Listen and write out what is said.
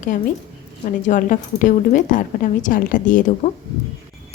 আমি মানে জলটা ফুটে উঠবে, তারপরে আমি চালটা দিয়ে দেবো।